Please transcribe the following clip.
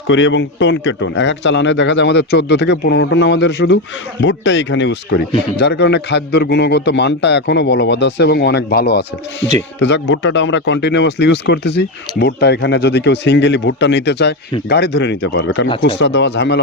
করি এবং টনকে টন এক এক চালানে দেখা যায় আমাদের 14 থেকে 15 টন আমাদের শুধু ভুট্টা এখানে ইউজ করি, যার কারণে খাদ্যের গুণগত মানটা এখনো বলবৎ আছে এবং অনেক ভালো আছে। তো যাক, ভুট্টাটা আমরা কন্টিনিউয়াসলি ইউজ করতেছি। ভুট্টা এখানে যদি কেউ সিঙ্গেলি ভুট্টা নিতে চায় গাড়ি ধরে নিতে পারবে, কারণ খুচরা দেওয়া ঝামেলা।